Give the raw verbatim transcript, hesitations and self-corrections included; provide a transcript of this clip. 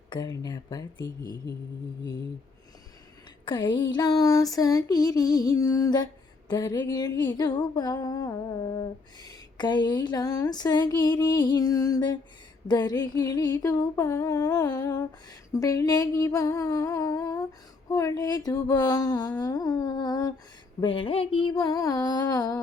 ಗಣಪತಿ. ಕೈಲಾಸಗಿರಿಯಿಂದ ಧರೆಗಿಳಿದು ಬಾ, ಕೈಲಾಸಗಿರಿಯಿಂದ ಧರೆಗಿಳಿದು ಬಾ, ಬೆಳಗಿ ಬಾ, ಹೊಳೆದು ಬಾ, ಬೆಳಗಿ ಬಾ.